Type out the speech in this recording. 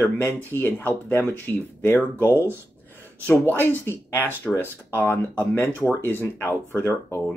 Their mentee and help them achieve their goals. So why is the asterisk on a mentor isn't out for their own